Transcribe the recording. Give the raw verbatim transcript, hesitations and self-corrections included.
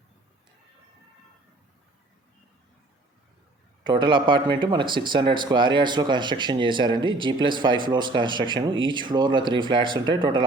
Total apartment మనకు six hundred square యార్డ్స్లో construction చేశారండి. G plus five floors construction. Each ఫ్లోర్లో three flats ఉంటాయి. Total.